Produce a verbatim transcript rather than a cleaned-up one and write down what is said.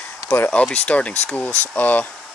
But I'll be starting school uh,